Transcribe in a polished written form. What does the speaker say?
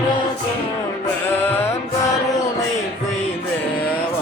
கருணை செய்தேவா.